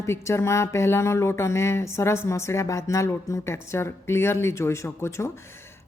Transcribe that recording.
પિક્ચરમાં પહેલાંનો લોટ અને સરસ મસળ્યા બાદના લોટનું ટેક્સચર ક્લિયરલી જોઈ શકો છો.